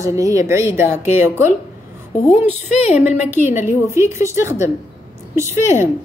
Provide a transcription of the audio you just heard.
اللي هي بعيدة هكايا وكل، وهو مش فاهم الماكينة اللي هو فيه كيفاش تخدم، مش فاهم.